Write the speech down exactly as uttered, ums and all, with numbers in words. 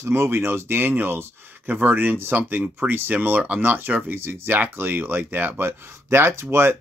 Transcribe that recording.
The movie knows Daniels converted into something pretty similar. I'm not sure if it's exactly like that, but that's what.